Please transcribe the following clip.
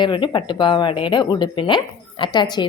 വേറൊരു പട്ടുപാവാടയുടെ ഉടുപ്പിൽ അറ്റാച്ച്.